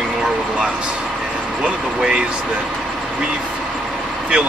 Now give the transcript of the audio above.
More with less. And one of the ways that we feel